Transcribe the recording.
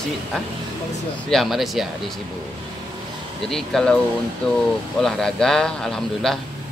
Malaysia. Ya, Malaysia di Sibu. Jadi kalau untuk olahraga, alhamdulillah.